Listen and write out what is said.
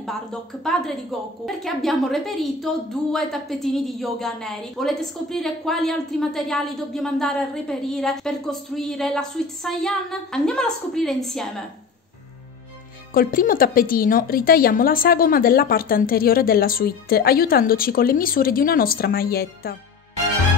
Bardock, padre di Goku, perché abbiamo reperito due tappetini di yoga neri. Volete scoprire quali altri materiali dobbiamo andare a reperire per costruire la suite Saiyan? Andiamola a scoprire insieme! Col primo tappetino ritagliamo la sagoma della parte anteriore della suite, aiutandoci con le misure di una nostra maglietta.